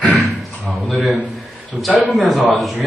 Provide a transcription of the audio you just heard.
오늘은 좀 짧으면서 아주 중요한.